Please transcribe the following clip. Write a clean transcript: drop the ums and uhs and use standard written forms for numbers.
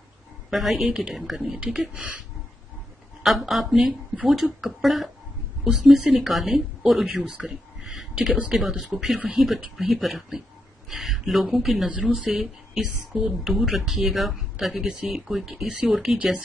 पढ़ाई एक ही टाइम करनी है, ठीक है। अब आपने वो जो कपड़ा उसमें से निकालें और यूज करें, ठीक है। उसके बाद उसको फिर वहीं पर रख दें। लोगों की नजरों से इसको दूर रखिएगा ताकि किसी और की जैसे।